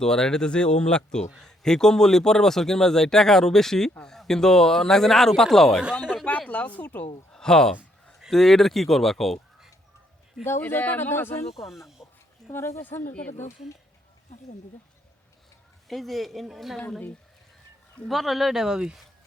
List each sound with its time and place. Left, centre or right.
0.0 s speech: centre
6.5 s a woman's voice: left
7.3 s speech: centre
10.6 s speech: left
12.0 s a sound: centre
12.5 s speech: left
15.9 s speech: centre
18.1 s speech: centre